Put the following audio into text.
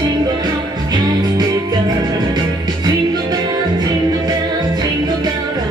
Jingle hop has begun. Jingle bell, jingle bell, jingle bell.